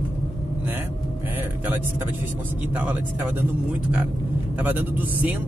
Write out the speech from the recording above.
né? Ela disse que tava difícil conseguir e tal, ela disse que tava dando muito, cara. Tava dando 200.